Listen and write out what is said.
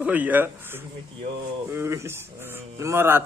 Oh iya. Bikin video. Wis. Ini mah.